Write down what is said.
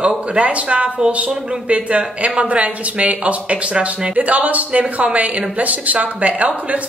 Ook rijstwafels, zonnebloempitten en mandarijntjes mee als extra snack. Dit alles neem ik gewoon mee in een plastic zak bij elke lucht.